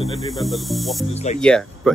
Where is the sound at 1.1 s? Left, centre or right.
Left.